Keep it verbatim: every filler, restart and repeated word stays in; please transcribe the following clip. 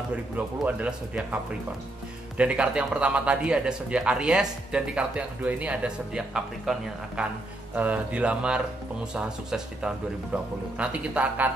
dua ribu dua puluh adalah zodiak Capricorn. Dan di kartu yang pertama tadi ada zodiak Aries, dan di kartu yang kedua ini ada zodiak Capricorn yang akan uh, dilamar pengusaha sukses di tahun dua ribu dua puluh. Nanti kita akan